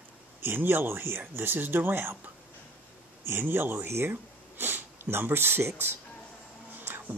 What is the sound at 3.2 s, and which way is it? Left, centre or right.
Speech, right.